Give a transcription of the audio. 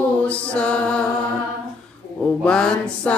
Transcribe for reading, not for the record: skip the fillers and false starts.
Uban sa.